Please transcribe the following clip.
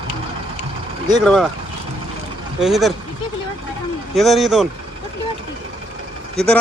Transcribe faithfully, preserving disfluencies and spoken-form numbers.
दे इकडं बाळा. ए, इधर इधर, ही दोन इधर.